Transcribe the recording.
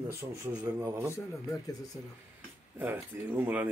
Son sözlerini alalım. Selam, herkese selam. Evet, Ümraniye.